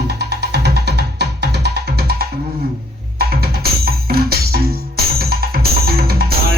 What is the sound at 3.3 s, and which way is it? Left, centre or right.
Music, right.